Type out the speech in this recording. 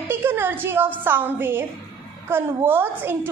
Kinetic energy of sound wave converts into